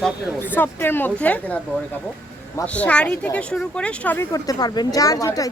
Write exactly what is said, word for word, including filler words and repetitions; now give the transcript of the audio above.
সফটের মধ্যে। সাড়ে তিন হাত বহরের কাপড়, মাত্র শাড়ি থেকে শুরু করে সবই করতে পারবেন, যার যেটা।